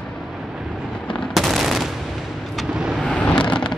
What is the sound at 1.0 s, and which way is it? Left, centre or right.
Machine gun, centre.